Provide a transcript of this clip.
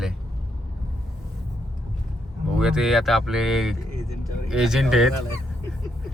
बघूया, ते आता आपले एजंट आहेत.